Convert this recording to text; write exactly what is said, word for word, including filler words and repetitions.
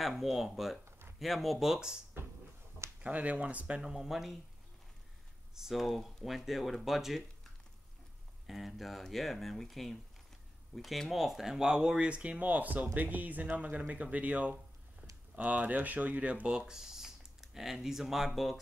Had more, but he had more books. Kinda didn't want to spend no more money. So went there with a budget. And uh, yeah, man, we came we came off. The N Y Warriors came off. So Big E's and them are gonna make a video. Uh, they'll show you their books. And these are my books.